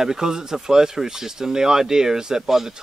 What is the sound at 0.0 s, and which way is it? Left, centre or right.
Speech, right.